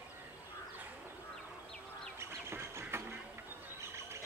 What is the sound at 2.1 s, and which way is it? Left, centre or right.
Music, right.